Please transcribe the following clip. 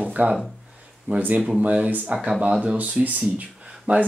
Colocado. Um exemplo mais acabado é o suicídio. Mas